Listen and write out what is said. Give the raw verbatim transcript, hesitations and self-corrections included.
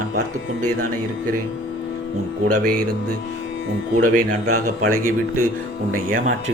பார்த்து கொண்டேதானே இருக்கிறேன். உன் கூடவே இருந்து உன் கூடவே நன்றாக பழகிவிட்டு உன்னை ஏமாற்றி.